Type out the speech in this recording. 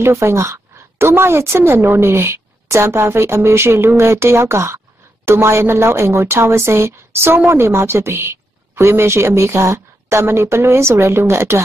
လူဖိန်ကသူမရဲ့ချစ်မြတ်နိုးနေတဲ့ကြံပန်ဖိတ်အမေရှိလူငယ်တယောက်ကသူမရဲ့နှလုံးအိမ်ကိုထာဝစဉ်စိုးမိုးနေမှာဖြစ်ပြီးဝေမင်းရှိအမေခံတမဏိပလွေးဆိုတဲ့လူငယ်အတွက်။